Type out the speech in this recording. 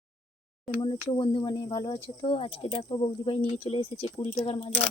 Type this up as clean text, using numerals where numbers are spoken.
কেমন আছো বন্ধু? মানে ভালো আছো তো? আজকে দেখো বৌদিভাই নিয়ে চলে এসেছে 20 টাকার মাজা।